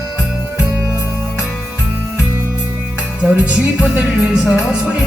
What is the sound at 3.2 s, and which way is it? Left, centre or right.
Music, centre.